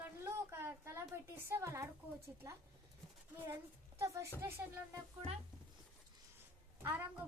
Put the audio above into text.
బండ్లు ఒక తల పెట్టిస్తే వాళ్ళు ఆడుకోవచ్చు ఇట్లా. మీరు ఎంత ఫ్రస్ట్రేషన్లో ఉన్నా కూడా ఆరాంగా.